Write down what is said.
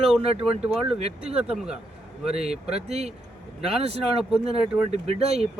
ఉన్నటువంటి వాళ్ళు వ్యక్తిగతంగా మరి ప్రతి జ్ఞానస్నానం పొందినటువంటి బిడ్డ ఈ